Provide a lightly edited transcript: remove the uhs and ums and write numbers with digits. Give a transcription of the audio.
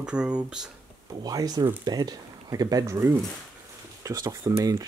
Wardrobes. But why is there a bed? Like a bedroom just off the main.